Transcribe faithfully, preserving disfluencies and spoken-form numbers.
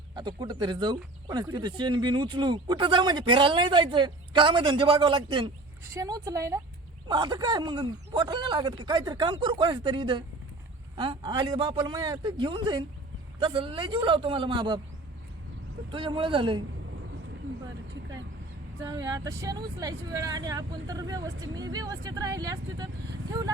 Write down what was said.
आता कुठं तरी जाऊ, कोणाच तिथं शेण बिन उचलू. कुठं जाऊ म्हणजे फिरायला नाही जायचं, काम धंदे बघावं लागते. शेण उचलायला? मग आता काय, मग पोटाला नाही लागत का? काहीतरी काम करू कोणाचं तरी इथं. हा, आली बापाला माया तर घेऊन जाईन. तसं लय जीव लावतो मला मा बाप, तुझ्यामुळे झालंय. बरं ठीक आहे, जाऊया. आता शेण उचलायची वेळ आली. आपण तर व्यवस्थित, मी व्यवस्थित राहिली असती तर ठेवलं.